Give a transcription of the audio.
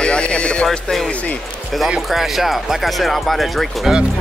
That can't be the first thing we see, because I'm gonna crash out. Like I said, I'll buy that Draco.